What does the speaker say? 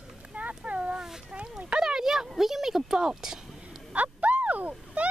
Not for a long time. Other idea, we can make a boat. A boat?